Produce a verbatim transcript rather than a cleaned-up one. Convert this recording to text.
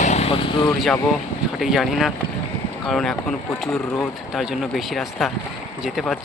কত দূর যাব সঠিক জানি না, কারণ এখন প্রচুর রোদ, তার জন্য বেশি রাস্তা যেতে পারছি।